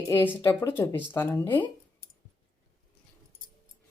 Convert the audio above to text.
వేసేటప్పుడు చూపిస్తానండి.